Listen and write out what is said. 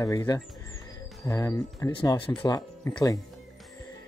Either, and it's nice and flat and clean.